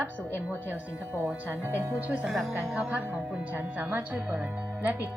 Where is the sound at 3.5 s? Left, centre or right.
Right.